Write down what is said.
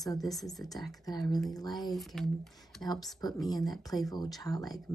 So this is a deck that I really like, and it helps put me in that playful childlike